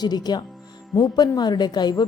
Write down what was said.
മൂപ്പന്മാരുടെ.